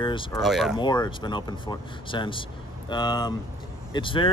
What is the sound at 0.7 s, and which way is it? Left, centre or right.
Speech, centre.